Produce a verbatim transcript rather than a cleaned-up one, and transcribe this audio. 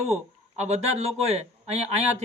એવું આ બધા જ લોકોએ અહીંયા અહીંયાથી.